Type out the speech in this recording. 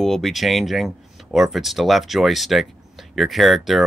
will be changing, or if it's the left joystick, your character